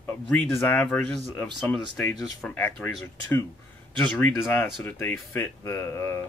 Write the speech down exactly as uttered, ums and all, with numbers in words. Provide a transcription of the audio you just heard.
Redesigned versions of some of the stages from ActRaiser two. Just redesigned so that they fit the uh,